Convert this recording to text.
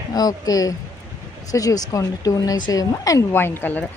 Okay, so చూసుకోండి, two ఉన్నాయి same and wine colour.